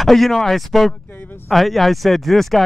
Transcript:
You know, I spoke. I said this guy.